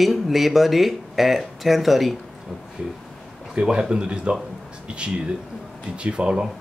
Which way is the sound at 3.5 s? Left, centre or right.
Centre.